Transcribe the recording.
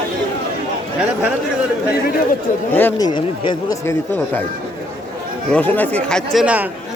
এমনি এমনি ফেসবুকে ছেড়ে দিত তাই। রসুন আজকে খাচ্ছে না।